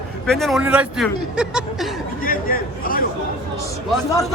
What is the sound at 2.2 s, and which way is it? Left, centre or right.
Speech, left.